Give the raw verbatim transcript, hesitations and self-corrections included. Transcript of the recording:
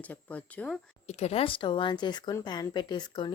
చెప్పొచ్చు. ఇక్కడ stove on చేసుకొని ప్యాన్ పెట్టేసుకొని.